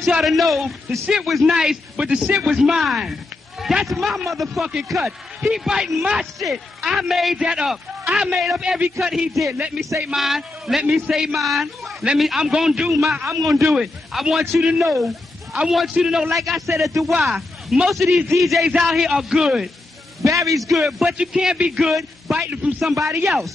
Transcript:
Y'all to know the shit was nice, but the shit was mine. That's my motherfucking cut. He biting my shit. I made that up. I made up every cut he did. Let me say mine. Let me say mine. I'm gonna do mine. I'm gonna do it. I want you to know. I want you to know, like I said at the Y, most of these DJs out here are good. Barry's good, but you can't be good biting from somebody else.